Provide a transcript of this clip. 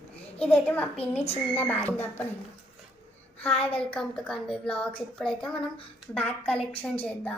ఇదైతే మా పిన్ని చిన్న బ్యాగ్ తప్ప నేను. Hi, welcome to Kanvi vlogs. ఇప్పుడైతే మనం బ్యాగ్ కలెక్షన్ చేద్దాం.